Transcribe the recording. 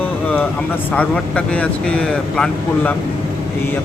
আমরা সার্ভারটাকে আজকে প্লান্ট করলাম এই।